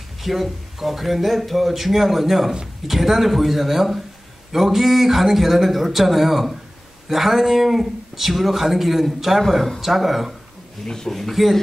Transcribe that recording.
그런데 더 중요한 건요. 이 계단을 보이잖아요. 여기 가는 계단은 넓잖아요. 근데 하나님 집으로 가는 길은 짧아요. 작아요. 그게.